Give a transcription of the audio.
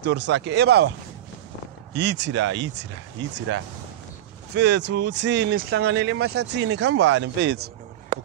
Story sakhe. Eh baba. Yithi la, yithi la, yithi la. Mfethu uthini sihlanganele emahlathini khambani mfethu?